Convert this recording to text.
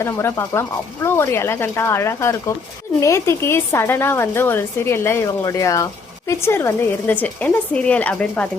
முறை பார்க்கலாம். அவ்வளோ ஒரு எலகண்ட்டாக அழகாக இருக்கும். நேத்திக்கு சடனாக வந்து ஒரு சீரியலில் இவங்களுடைய பிக்சர் வந்து இருந்துச்சு. என்ன சீரியல் அப்படின்னு பார்த்தீங்கன்னா,